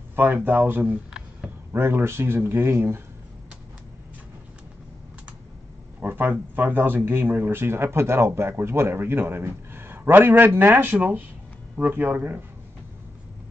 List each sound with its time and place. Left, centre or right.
0.1 s speech: right
5.9 s speech: right